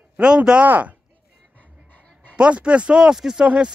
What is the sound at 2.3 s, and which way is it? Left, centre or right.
Speech, right.